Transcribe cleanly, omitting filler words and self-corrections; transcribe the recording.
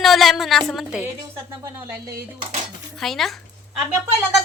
बनवलाय म्हणून असं म्हणते. लय दिवसात बनवलाय, लय दिवसात. हाय ना? आम्ही पहिल्यांदा.